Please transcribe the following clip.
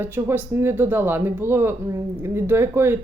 Чогось не додала, не було ні до якої.